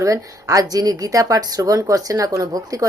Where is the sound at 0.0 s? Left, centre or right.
Right.